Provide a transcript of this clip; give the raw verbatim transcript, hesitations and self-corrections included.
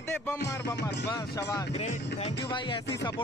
दे बम मार बम मार, बस शाबाश, great, thank you भाई, ऐसी सपोर्ट।